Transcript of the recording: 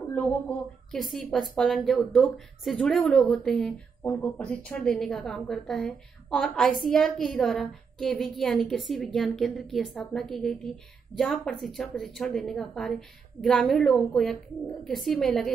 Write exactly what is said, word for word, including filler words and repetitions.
लोगों को कृषि, पशुपालन जो उद्योग से जुड़े हुए लोग होते हैं उनको प्रशिक्षण देने का काम करता है। और आई सी आर के ही द्वारा के वी की यानी कृषि विज्ञान केंद्र की स्थापना की गई थी, जहां पर शिक्षा प्रशिक्षण देने का कार्य ग्रामीण लोगों को या कृषि में लगे।